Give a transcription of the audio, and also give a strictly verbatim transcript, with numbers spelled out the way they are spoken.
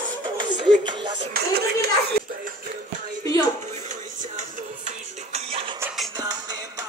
पियो।